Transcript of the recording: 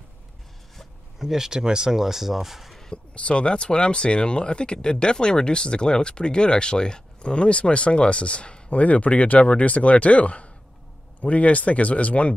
Maybe I should take my sunglasses off. So that's what I'm seeing, and I think it definitely reduces the glare. It looks pretty good, actually. Well, let me see my sunglasses. Well, they do a pretty good job of reducing the glare too. What do you guys think? Is one